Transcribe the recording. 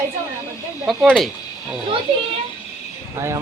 પકોડી. ઓહો. અહીંયા.